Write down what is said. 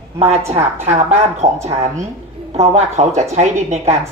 มาฉาบทาบ้านของฉัน เพราะว่าเขาจะใช้ดินในการ